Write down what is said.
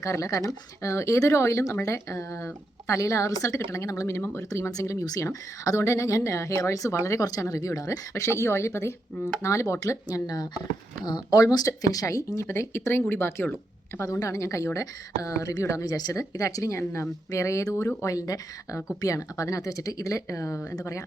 എടുക്കാറില്ല. കാരണം ഏതൊരു ഓയിലും നമ്മുടെ തലയിൽ ആ റിസൾട്ട് കിട്ടണമെങ്കിൽ നമ്മൾ മിനിമം ഒരു 3 മന്ത്സ് എങ്കിലും യൂസ് ചെയ്യണം. അതുകൊണ്ട് തന്നെ ഞാൻ ഹെയർ ഓയിൽസ് വളരെ കുറച്ചാണ് റിവ്യൂ ഇടാറ്. പക്ഷേ ഈ ഓയിൽ ഇപ്പോൾ 4 ബോട്ടിൽ ഞാൻ ഓൾമോസ്റ്റ് ഫിനിഷായി. ഇനിയിപ്പോൾ ഇത്രയും കൂടി ബാക്കിയുള്ളൂ. അപ്പോൾ അതുകൊണ്ടാണ് ഞാൻ കയ്യോടെ റിവ്യൂ ഇടാമെന്ന് വിചാരിച്ചത്. ഇത് ആക്ച്വലി ഞാൻ വേറെ ഏതോ ഒരു ഓയിലിന്റെ കുപ്പിയാണ്. അപ്പോൾ അതിനകത്ത് വെച്ചിട്ട് ഇതിൽ എന്താ പറയുക,